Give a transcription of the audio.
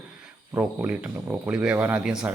Broccoli ഇട്ടിട്ടുണ്ട്. Broccoli വേവാൻ അധികം സമയം.